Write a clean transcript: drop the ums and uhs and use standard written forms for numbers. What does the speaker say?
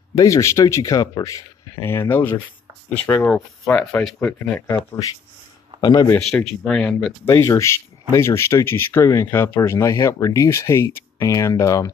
These are Stucci couplers, and those are just regular flat face quick connect couplers. They may be a Stucci brand, but these are Stucci screw-in couplers, and they help reduce heat and